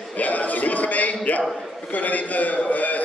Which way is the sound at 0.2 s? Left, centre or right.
Left.